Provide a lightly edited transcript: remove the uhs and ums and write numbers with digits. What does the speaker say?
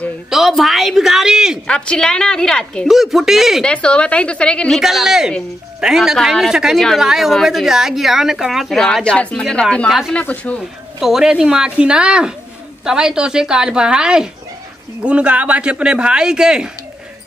तो भाई भिखारी। आप चिल्लाए ना आधी रात के। दुई फुटी। दे सोवत ही, दूसरे के नींद निकल ले। तहीं नखैनी सखैनी डलाए होवे तो जाए ज्ञान कहाँ से आ जाती है। दिमाग ना कुछ हो। तोरे दिमाग ही ना, तबई तोसे काल भाई गुण गावा थे अपने भाई के।